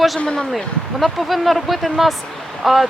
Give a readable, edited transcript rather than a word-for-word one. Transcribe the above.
Схожими на них. Вона повинна робити нас.